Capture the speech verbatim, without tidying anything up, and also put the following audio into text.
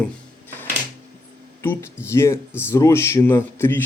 Тут є зрощена тріщина.